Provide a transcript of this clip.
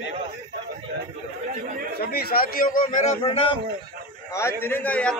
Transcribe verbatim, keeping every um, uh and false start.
सभी साथियों को मेरा प्रणाम। आज तिरंगा यात्रा।